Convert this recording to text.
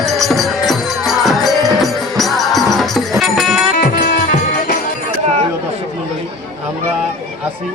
প্রিয় দর্শক মণ্ডলী, আমরা আছি।